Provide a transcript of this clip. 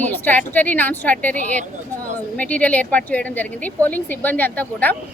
Statutory, non statutory material ఏర్పాటు చేయడం జరిగింది. పోలింగ్ సిబ్బంది అంతా కూడా.